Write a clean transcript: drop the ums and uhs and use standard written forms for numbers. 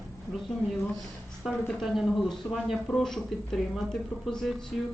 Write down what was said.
Зрозуміло. Ставлю питання на голосування. Прошу підтримати пропозицію.